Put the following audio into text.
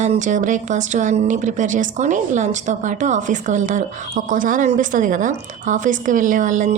Lunch, breakfast అన్నీ prepare చేసుకొని లంచ్తో పాటు ఆఫీస్కి వెళ్తారు. ఒక్కోసారి అనిపిస్తుంది కదా, ఆఫీస్కి వెళ్ళే వాళ్ళని.